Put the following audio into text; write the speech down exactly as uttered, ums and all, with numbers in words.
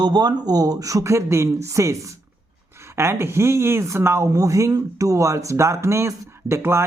যৌবন ও সুখের দিন শেষ। And he is now moving towards darkness, decline.